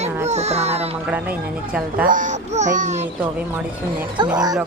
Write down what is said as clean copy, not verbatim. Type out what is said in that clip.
નાના છોકરાના રમકડા લઈને અને ચાલતા થઈ જઈએ. તો હવે મળીશું next mini blog.